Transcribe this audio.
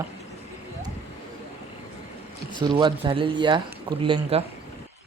सुरुवात झालेली आहे कुर्ल्यांका.